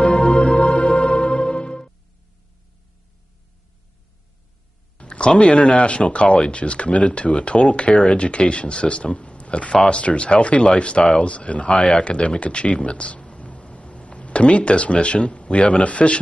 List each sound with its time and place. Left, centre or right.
0.4 s music: left
0.7 s music: left
4.9 s a sound: left
5.4 s speech: left
12.8 s a sound: left
15.8 s speech: left